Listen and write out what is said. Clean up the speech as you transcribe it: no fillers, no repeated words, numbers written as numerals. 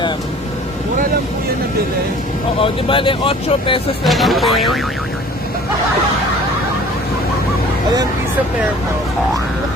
Mura lang po yan nabili. Oo, di ba, 8 pesos lang ang pair. Ayan, piso pair po.